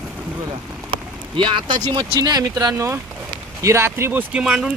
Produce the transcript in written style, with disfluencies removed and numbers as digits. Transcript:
बघा, ही आताची मच्छी नाही मित्रांनो, ही रात्री बोसकी मांडून.